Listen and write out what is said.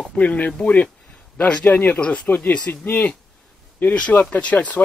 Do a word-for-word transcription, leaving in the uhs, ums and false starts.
Пыльные бури. Дождя нет уже сто десять дней. И решил откачать свои.